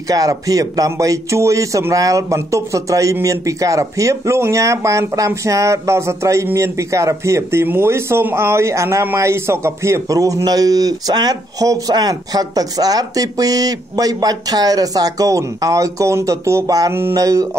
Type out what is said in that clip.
ការភាពដើម្បីជួយសម្រាលបន្ទុកស្ត្រីមានពិការភាព។ លោកឧកញ៉ាបានផ្ដាំផ្ញើដល់ស្ត្រីមានពិការភាព ទី1 សូមឲ្យអនាម័យសុខភាព រស់នៅស្អាត ហូបស្អាត ផឹកទឹកស្អាត។ ទី2 បីបាច់ថែរក្សាកូន ឲ្យកូនទទួលបាននៅ